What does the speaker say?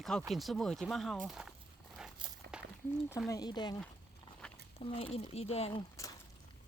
เขากินซุมื้อจิมาเฮา ทำไมอีแดง ทำไมอีแดง